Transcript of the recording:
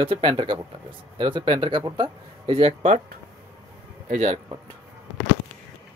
হচ্ছে প্যান্টের কাপড়টা, এটা হচ্ছে প্যান্টের কাপড়টা। এই যে এক পার্ট, এই যে আরেক পার্ট।